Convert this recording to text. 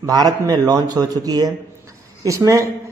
भारत में लॉन्च हो चुकी है। इसमें।